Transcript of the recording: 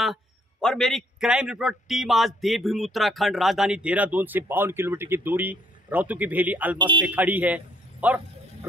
और मेरी crime report team आज देवभूमि उत्तराखंड राजधानी देहरादून से 52 किलोमीटर की दूरी रौतू की भेली अलमस्त में खड़ी है। और